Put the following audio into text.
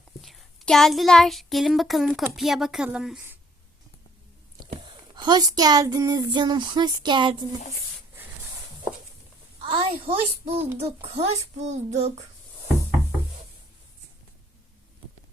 Geldiler. Gelin bakalım kapıya bakalım. Hoş geldiniz canım, hoş geldiniz. Ay hoş bulduk, hoş bulduk.